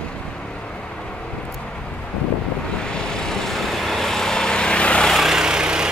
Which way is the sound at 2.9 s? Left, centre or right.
Centre.